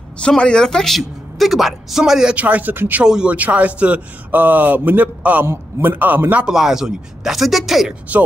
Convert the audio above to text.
Somebody that affects you. Think about it. Somebody that tries to control you or tries to monopolize on you. That's a dictator. So